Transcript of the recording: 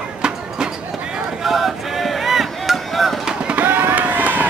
Here we go, team! Here we go!